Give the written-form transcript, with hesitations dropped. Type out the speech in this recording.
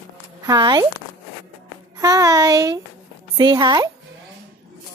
Hi. Hi. Say hi.